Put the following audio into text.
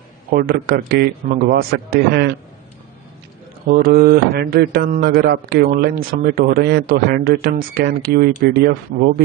Order करके मंगवा सकते हैं। और हैंड रिटन अगर आपके ऑनलाइन सबमिट हो रहे हैं तो hand written scan की हुई PDF वो भी।